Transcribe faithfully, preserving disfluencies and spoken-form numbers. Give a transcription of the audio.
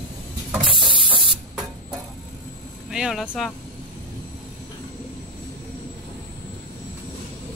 没有了是吧？